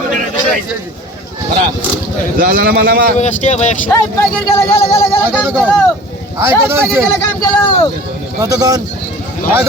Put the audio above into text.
যা যা নামা নামা। কতক্ষণ?